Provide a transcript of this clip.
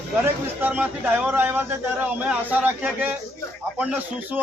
દરેક વિસ્તારમાંથી ડ્રાઈવરો આવ્યા છે, ત્યારે અમે આશા રાખીએ કે આપણને શું શું.